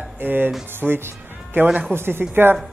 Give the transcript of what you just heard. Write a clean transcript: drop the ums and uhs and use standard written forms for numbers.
el Switch, que van a justificar.